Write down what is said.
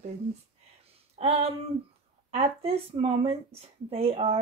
Bins. At this moment, they are